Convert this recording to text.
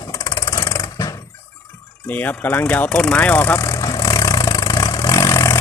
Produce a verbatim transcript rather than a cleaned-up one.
นี่ครับกำลังจะเอาต้นไม้ออกครับ